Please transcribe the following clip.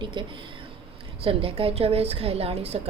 ठीक आहे. संध्याकाळच्या वेळेस खायला आणि सकाळ.